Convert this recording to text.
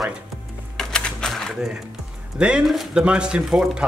Over there. Then the most important part.